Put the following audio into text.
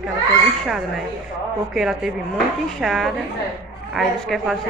Que ela teve inchada, né? Porque ela teve muita inchada. Aí eles querem fazer.